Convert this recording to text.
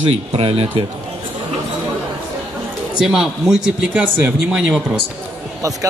Правильный ответ. Тема мультипликация. Внимание, вопрос.